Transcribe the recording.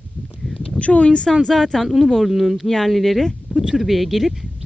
Çoğu insan zaten Uluborlu'nun yerlileri bu türbeye gelip